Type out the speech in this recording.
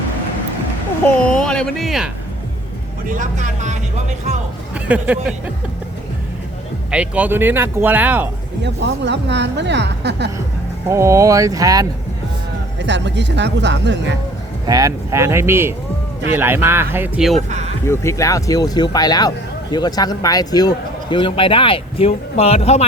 โอ้โห อะไรวะเนี่ย วันนี้รับงานมาเห็นว่าไม่เข้าช่วย ไอ้โกตัวนี้น่ากลัวแล้ว เฮียพร้อมรับงานปะเนี่ย โอ้ยแทน ไอสัตว์เมื่อกี้ชนะกู3-1ไง แทนให้มี่ มี่ไหลมาให้ทิว ทิวพลิกแล้วทิวทิวไปแล้ว ทิวก็ชักขึ้นไปทิวทิวยังไปได้ ทิวเปิดเข้ามา